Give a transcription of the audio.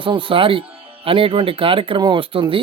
సారి అనేటువంటి కార్యక్రమం వస్తుంది.